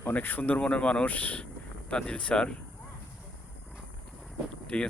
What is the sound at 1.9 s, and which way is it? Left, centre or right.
Speech, left.